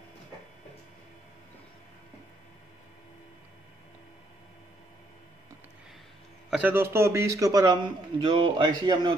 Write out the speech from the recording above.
अच्छा दोस्तों, अभी इसके ऊपर हम जो आईसी हमने।